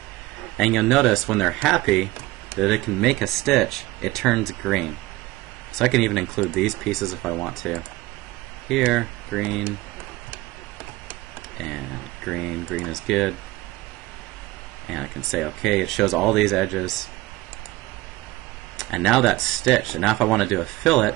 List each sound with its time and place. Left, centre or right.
0.6 s speech: centre
9.3 s speech: centre
11.5 s speech: centre
14.9 s speech: centre
18.8 s speech: centre